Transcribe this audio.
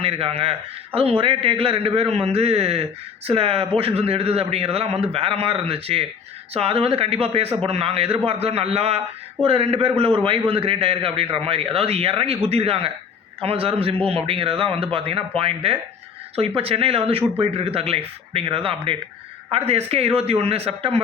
பண்ணியிருக்காங்க. அதுவும் ஒரே டேக்கில் ரெண்டு பேரும் வந்து சில போர்ஷன்ஸ் வந்து எடுத்தது அப்படிங்கிறதெல்லாம் வந்து வேறு மாதிரி இருந்துச்சு. ஸோ அது வந்து கண்டிப்பாக பேசப்படும். நாங்கள் எதிர்பார்த்தோம் நல்லா ஒரு ரெண்டு பேருக்குள்ள ஒரு வைப் வந்து கிரியேட் ஆயிருக்கு அப்படின்ற மாதிரி. அதாவது இறங்கி குத்திருக்காங்க கமல் சாரும் சிம்புவும் அப்படிங்கிறது தான் வந்து பார்த்தீங்கன்னா பாயிண்ட்டு. ஸோ இப்போ சென்னையில் வந்து ஷூட் போயிட்டு இருக்கு தக் லைஃப் அப்படிங்கிறது தான் அப்டேட். அடுத்து SK 21 September.